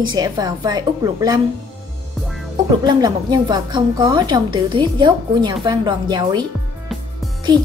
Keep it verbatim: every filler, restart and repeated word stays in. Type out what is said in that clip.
Sẽ vào vai Úc Lục Lâm. Úc Lục Lâm là một nhân vật không có trong tiểu thuyết gốc của nhà văn Đoàn Giỏi. Khi